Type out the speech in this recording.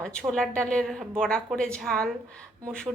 ছোলার ডালের বড়া করে ঝাল, মুসুর।